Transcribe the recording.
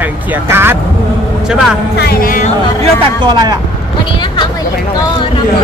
ข่งเขี่ยการ์ด ใช่ป่ะ ใช่แล้ว นี่เราแต่งตัวอะไรอ่ะ วันนี้นะคะเหมยหลินก็รับบท